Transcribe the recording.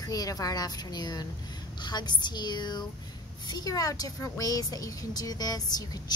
Creative Art Afternoon. Hugs to you. Figure out different ways that you can do this. You could